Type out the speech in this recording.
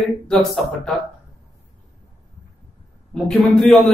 Drugs सांपडटात. मुख्यमंत्री.